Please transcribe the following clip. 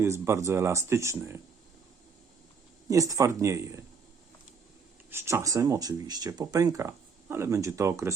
Jest bardzo elastyczny. Nie stwardnieje. Z czasem oczywiście popęka, ale będzie to okres.